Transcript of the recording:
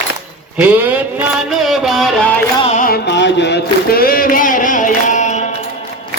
हे ज्ञानोबाराया, माझ्या तुकोबाराया.